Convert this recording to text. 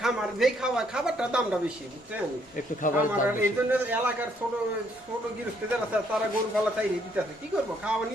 খামার যেই খাবারটার দামটা বেশি, বুঝছেন? একটু খাবারের দাম বেশি। এই জন্য এলাকার ছোট ছোট গৃহস্থ যারা আছে তারা গরু পালা চাই দিতেছে, কি করবো খাওয়া।